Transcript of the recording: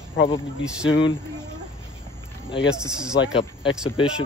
Probably be soon. I guess this is like a exhibition.